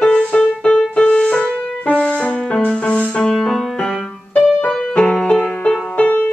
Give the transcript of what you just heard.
(no speech)